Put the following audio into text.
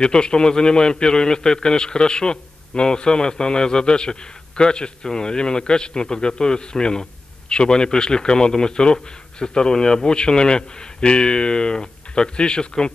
И то, что мы занимаем первые места, это, конечно, хорошо, но самая основная задача – качественно, именно качественно подготовить смену, чтобы они пришли в команду мастеров всесторонне обученными и в тактическом.